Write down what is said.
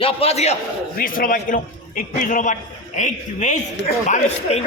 घ्या, पाच घ्या. 20 रुपये किलो, 21 रुपये, 21, 22, 23.